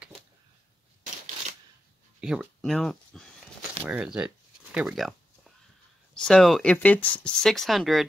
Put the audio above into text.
Here, no, where is it? Here we go. So if it's 600,